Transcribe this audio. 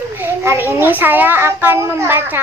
Hari ini saya akan membaca.